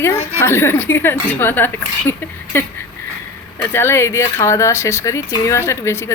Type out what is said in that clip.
আলু একদিকে, জল একদিকে। তো চলো এই দিয়ে খাওয়া দাওয়া শেষ করি। চিংড়ি মাছটা একটু বেশি করে।